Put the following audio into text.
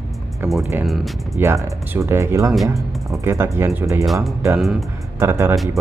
Kemudian ya sudah hilang ya. Oke, tagihan sudah hilang dan tertera di